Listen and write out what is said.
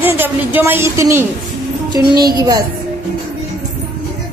जब लीजो माई इतनी चुन्नी की बस।